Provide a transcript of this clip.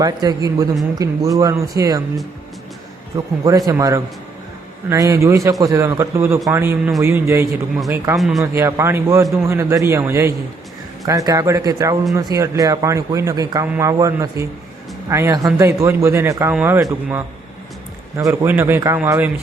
બાચકીને બધું મૂકીને બોલવાનું છે, આમ ચોખ્ખું કરે છે માર્ગ. અને અહીંયા જોઈ શકો છો તમે કેટલું બધું પાણી એમનું વયું જાય છે. ટૂંકમાં કંઈ કામનું નથી. આ પાણી બધું છે ને દરિયામાં જાય છે, કારણ કે આગળ કંઈ ત્રાવડું નથી, એટલે આ પાણી કોઈને કંઈ કામમાં આવવાનું નથી. અહીંયા હંધાય તો જ બધાને કામ આવે ટૂંકમાં, નકર કોઈને કંઈ કામ આવે એમ.